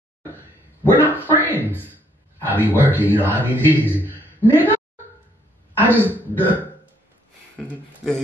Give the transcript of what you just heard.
We're not friends. I be working, you know, I be busy. Nigga, I just... Yeah,